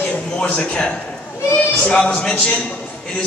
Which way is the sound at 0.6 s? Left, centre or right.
Left.